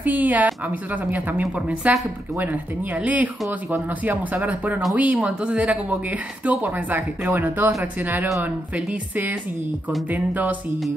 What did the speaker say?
A mis otras amigas también por mensaje, porque bueno, las tenía lejos y cuando nos íbamos a ver después no nos vimos, entonces era como que todo por mensaje. Pero bueno, todos reaccionaron felices y contentos y